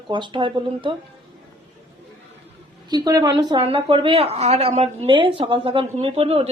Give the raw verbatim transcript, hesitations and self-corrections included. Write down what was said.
কষ্ট হয় বলুন তো, কি করে মানুষ রান্না করবে? আর আমার মেয়ে সকাল সকাল ঘুমিয়ে পড়বে, ওর।